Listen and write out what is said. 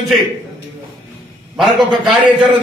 నుంచి మనకొక కార్యాచరణ.